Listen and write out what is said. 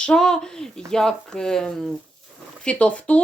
як фітофтор.